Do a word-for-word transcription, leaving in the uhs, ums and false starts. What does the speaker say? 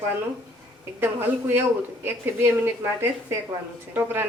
એકદમ હલકું એવું જ એકથી બે મિનિટ માટે જ શેકવાનું છે. ટોપરાને.